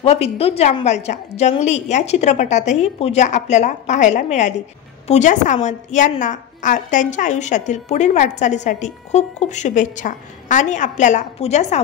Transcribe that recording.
व विद्युत जामवालच्या जंगली या चित्रपटातही पूजा आपल्याला पाहायला मिळाली. पूजा सावंत यांना त्यांच्या आयुष्यातील पुढील वाटचालीसाठी खूप खूप शुभेच्छा आणि आपल्याला पूजा सावंत.